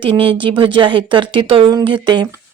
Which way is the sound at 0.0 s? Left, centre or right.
Right.